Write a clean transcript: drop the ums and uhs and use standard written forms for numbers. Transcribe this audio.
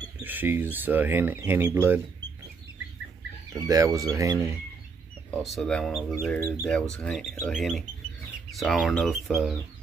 She's a henny blood. The dad was a henny. Also that one over there, the dad was a henny. So I don't know if